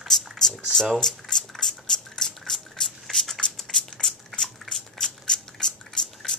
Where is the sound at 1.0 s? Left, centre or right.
Centre.